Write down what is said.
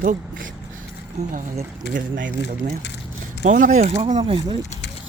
Dog. Oh, kakagat na yung dog na yan. Mauna kayo, mauna kayo. Dali.